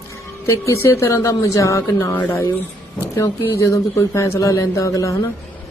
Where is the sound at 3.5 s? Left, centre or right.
Left.